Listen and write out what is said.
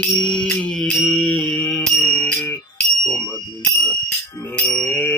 तुम बिन।